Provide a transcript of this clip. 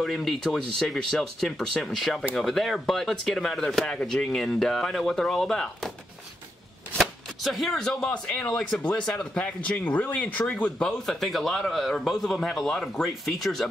MDTOYS to save yourselves 10% when shopping over there, but let's get them out of their packaging and find out what they're all about. So here is Omos and Alexa Bliss out of the packaging. Really intrigued with both. I think a lot of, or both of them have a lot of great features.